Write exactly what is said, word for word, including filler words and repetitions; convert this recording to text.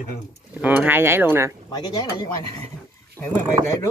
Ờ, hai giấy luôn nè. Mày cái chén này chứ mày. Mày mày để.